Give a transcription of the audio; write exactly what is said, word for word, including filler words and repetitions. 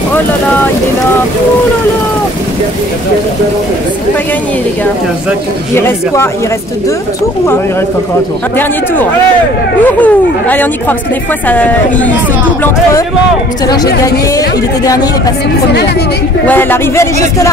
Oh là là, il est là. Oh là là. C'est pas gagné, les gars. Il reste quoi? Il reste deux tours ou un? Il reste encore un tour. Un dernier tour. Wouhou. Allez, on y croit parce que des fois, ça, ils se doublent entre eux. Tout à l'heure, j'ai gagné. Il était dernier, il est passé premier. Ouais, l'arrivée, elle est juste là.